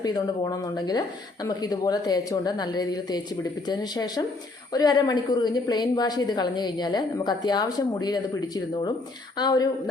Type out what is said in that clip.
ചെയ്തുകൊണ്ട് പോകണമെന്നുണ്ടെങ്കിൽ നമുക്കിതുപോലെ തേച്ചുകൊണ്ട് നല്ല രീതിയിൽ തേച്ച് പിടിപ്പിച്ചതിന് ശേഷം ഒരു അരമണിക്കൂർ കഴിഞ്ഞ് പ്ലെയിൻ വാഷ് ചെയ്ത് കളഞ്ഞു കഴിഞ്ഞാൽ നമുക്ക് അത്യാവശ്യം മുടിയിൽ അത് പിടിച്ചിരുന്നോളും. ആ ഒരു